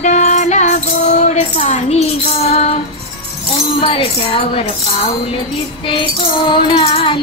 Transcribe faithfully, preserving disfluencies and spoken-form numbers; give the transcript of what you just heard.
आला गोड कानी ग. उंबरठ्यावर पाऊल दिसते, कोण आले?